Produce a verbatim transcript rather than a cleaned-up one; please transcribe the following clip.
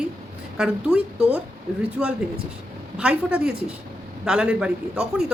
কারণ তুই তোর রিচুয়াল ভেঙেছিস, ভাইফোঁটা দিয়েছিস দালালের বাড়ি গিয়ে, তখনই।